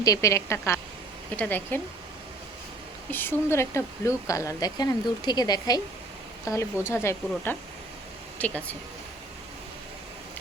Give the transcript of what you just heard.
টাইপের একটা কালার। এটা দেখেন কি সুন্দর একটা ব্লু কালার। দেখেন আমি দূর থেকে দেখাই তাহলে বোঝা যায় পুরোটা, ঠিক আছে।